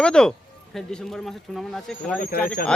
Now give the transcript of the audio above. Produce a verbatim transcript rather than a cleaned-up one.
হবে তো? ফের ডিসেম্বর মাসে টুর্নামেন্ট আছে, খেলার ইচ্ছা আছে।